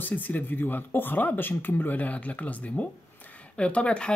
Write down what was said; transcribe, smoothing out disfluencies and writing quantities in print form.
سلسلة فيديوهات أخرى باش نكملوا على هاد la classe des mots. بطبيعة الحال.